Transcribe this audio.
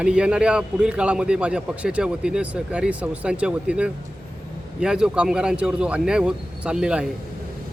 आणि येणाऱ्या पुढील काळामध्ये माझ्या पक्षाच्या वतीने, सहकारी संस्थांच्या वतीनं या जो कामगारांच्यावर जो अन्याय होत चाललेला आहे.